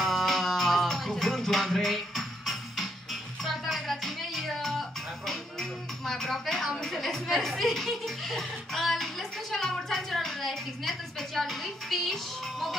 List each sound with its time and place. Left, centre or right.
0.0 s music: centre